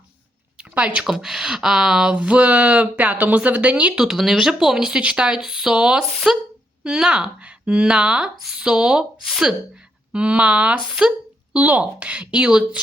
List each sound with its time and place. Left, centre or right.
0.7 s speech: right
1.0 s speech: centre
2.1 s a woman's voice: right
3.9 s speech: centre
10.1 s speech: right